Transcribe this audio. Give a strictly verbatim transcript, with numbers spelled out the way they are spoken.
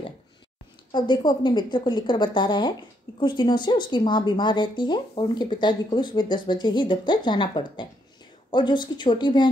अब देखो, अपने मित्र को लिखकर बता रहा है कि कुछ दिनों से उसकी माँ बीमार रहती है और उनके पिताजी को भी सुबह दस बजे ही दफ्तर जाना पड़ता है और जो उसकी छोटी बहन।